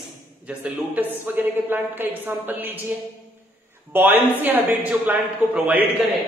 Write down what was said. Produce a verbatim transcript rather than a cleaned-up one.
जैसे लोटस वगैरह के प्लांट का एग्जांपल लीजिए। बॉयंसी हैबिट जो प्लांट को प्रोवाइड करे।